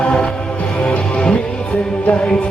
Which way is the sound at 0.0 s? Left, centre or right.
Left.